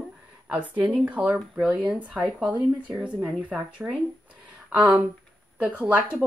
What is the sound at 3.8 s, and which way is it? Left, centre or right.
Speech, centre.